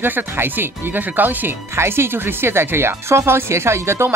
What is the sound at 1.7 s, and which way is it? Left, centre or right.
Speech, right.